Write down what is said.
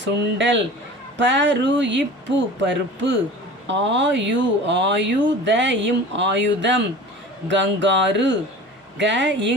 சுண்டல். ப ரு இப்பு பருப்பு. ஆ யு ஆயு த இம் ஆயுதம். கங்காரு. க.